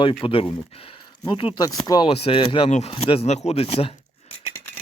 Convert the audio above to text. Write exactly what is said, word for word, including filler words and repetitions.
Подарунок. Ну, тут так склалося, я глянув, де знаходиться.